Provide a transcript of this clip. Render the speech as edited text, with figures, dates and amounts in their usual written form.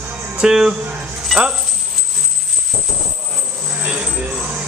2, up.